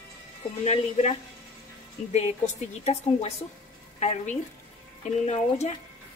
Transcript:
Como una libra de costillitas con hueso a hervir en una olla.